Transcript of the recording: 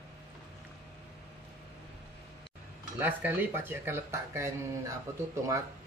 Last kali pakcik akan letakkan apa tu, tomat.